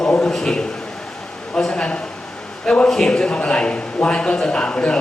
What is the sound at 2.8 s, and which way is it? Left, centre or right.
A man's voice, centre.